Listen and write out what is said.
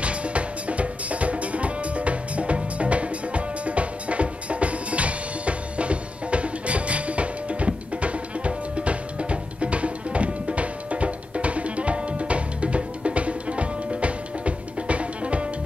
(no speech)